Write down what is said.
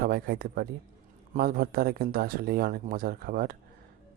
সবাই খাইতে পারি। মাছ ভর্তাটা কিন্তু আসলেই অনেক মজার খাবার।